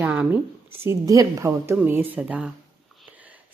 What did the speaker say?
సిద్ధిర్భవతు మే సదా.